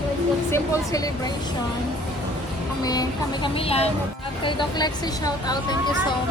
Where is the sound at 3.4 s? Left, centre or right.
Centre.